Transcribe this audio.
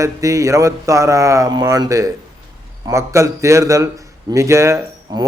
2026ஆம் ஆண்டு மக்கள் தேர்தல் மிக.